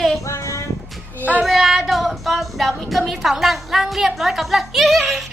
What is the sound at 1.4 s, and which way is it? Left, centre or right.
Speech, centre.